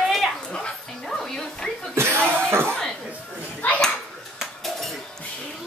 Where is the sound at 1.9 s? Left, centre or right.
Right.